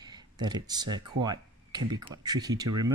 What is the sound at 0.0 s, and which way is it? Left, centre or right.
Speech, centre.